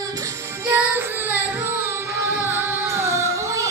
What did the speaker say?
Gözlerime.